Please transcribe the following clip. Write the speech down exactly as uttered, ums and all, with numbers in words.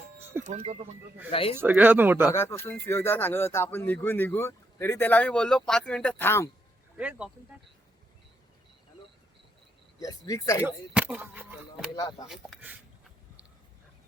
सगळ्यात मोठा. मगापासून सुयोगदा सांगत होता आपण निघू निघू, तरी त्याला मी बोललो पाच मिनिटं थांब. Yes, big size. गेला आता.